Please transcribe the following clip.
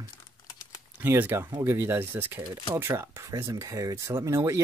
Here you go. We'll give you guys this code. Ultra Prism code. So let me know what you